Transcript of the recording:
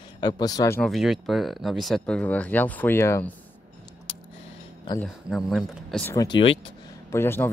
A que passou às 9h08 para 9h07 para Vila Real foi a... Olha, não me lembro. A 58. Depois às 9.